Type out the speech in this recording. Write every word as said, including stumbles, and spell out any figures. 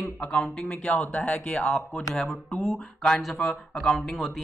Accounting में क्या होता है कि आपको जो है वो two kinds of accounting होती है।